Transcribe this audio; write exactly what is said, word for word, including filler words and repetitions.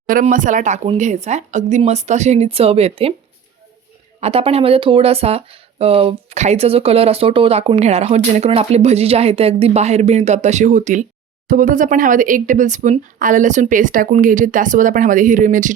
गरम मसाला टाकून घ्यायचा आहे. अगदी मस्त अशी ह्यानी चव येते. आता आपण ह्यामध्ये थोडासा खायचा जो कलर असतो तो टाकून घेणार आहोत, जेणेकरून आपले भजी जे आहे ते अगदी बाहेर मिळतात तसे होतील. सोबतच आपण ह्यामध्ये एक टेबलस्पून आलं लसूण पेस्ट टाकून घ्यायची. त्यासोबत आपण ह्यामध्ये हिरवी मिरची.